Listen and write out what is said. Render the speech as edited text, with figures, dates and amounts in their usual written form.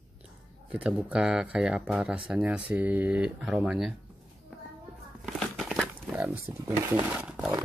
Kita buka kayak apa rasanya si aromanya. Ya, mesti digunting. Kalau.